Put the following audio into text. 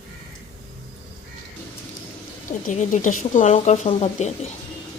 এদিকে দুইটা শুকনো লঙ্কাও সম্বাদ দিয়ে দিই।